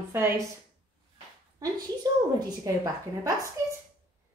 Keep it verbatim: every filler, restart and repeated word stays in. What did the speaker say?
Face. And she's all ready to go back in her basket.